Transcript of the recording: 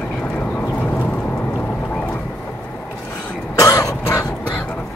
Literally, as I was rolling, proceeding to develop.